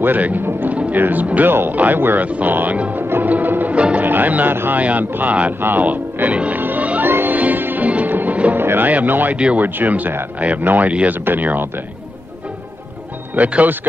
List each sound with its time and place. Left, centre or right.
0.0 s speech: right
1.5 s speech: right
3.1 s music: right
3.7 s speech: right
4.0 s speech: right
6.6 s music: right
7.3 s music: right
8.9 s speech: right
13.4 s speech: right